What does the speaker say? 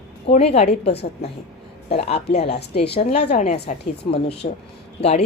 कोणी गाडीत बसत नाही. तर आपल्याला स्टेशनला जाण्यासाठीच मनुष्य गाडी.